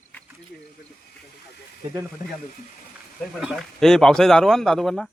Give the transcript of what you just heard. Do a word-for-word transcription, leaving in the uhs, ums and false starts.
हे पावसाळी दारू आण दादूबांना.